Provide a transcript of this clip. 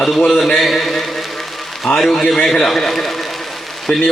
അതുപോലെ തന്നെ ആരോഗ്യ മേഖല, പിന്നെ.